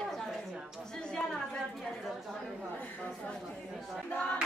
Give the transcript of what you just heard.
Jin jiyan azadî.